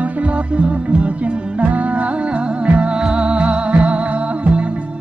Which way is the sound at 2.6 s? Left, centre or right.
Right.